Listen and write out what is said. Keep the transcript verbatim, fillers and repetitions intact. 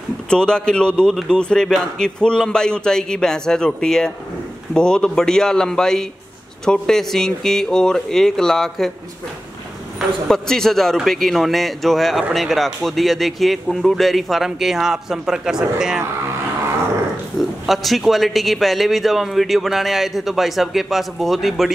चौदह किलो दूध, दूसरे ब्यांत की, फुल लंबाई ऊंचाई की भैंस है, झोटी है, बहुत बढ़िया लंबाई, छोटे सींग की और एक लाख पच्चीस हज़ार रुपये की इन्होंने जो है अपने ग्राहक को दी है। देखिए, कुंडू डेयरी फार्म के यहाँ आप संपर्क कर सकते हैं। अच्छी क्वालिटी की। पहले भी जब हम वीडियो बनाने आए थे तो भाई साहब के पास बहुत ही बढ़िया।